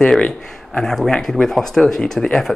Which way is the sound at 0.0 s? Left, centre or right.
Centre.